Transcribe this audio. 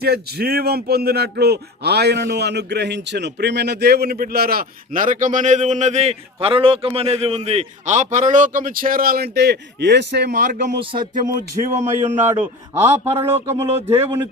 జీవం పొందినట్లు ఆయనను అనుగ్రహించెను. ప్రియమైన దేవుని బిడ్డలారా, నరకం అనేది ఉన్నది, పరలోకం అనేది ఉంది. ఆ పరలోకము చేరాలంటే యేసే మార్గము, సత్యము, జీవమై ఉన్నాడు. ఆ పరలోకములో దేవుని.